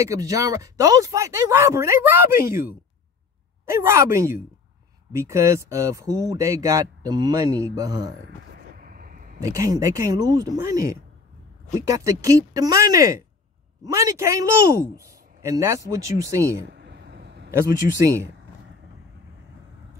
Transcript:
Jacobs, John, those fight, they robbing you. They robbing you because of who they got the money behind. They can't lose the money. We got to keep the money. Money can't lose. And that's what you seeing. That's what you seeing.